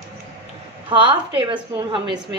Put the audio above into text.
Half table spoon हम इसमें।